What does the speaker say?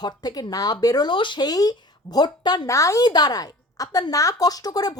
ঘর থেকে না বেরোলেও সেই ভোটটা নাই দাঁড়ায়। আপনার না কষ্ট করে।